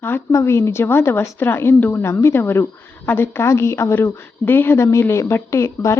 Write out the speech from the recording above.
ಆತ್ಮವೇ ನಿಜವಾದ ವಸ್ತ್ರ ಎಂದು ನಂಬಿದವರು. ಅದಕ್ಕಾಗಿ ಅವರು ದೇಹದ ಮೇಲೆ ಬಟ್ಟೆ.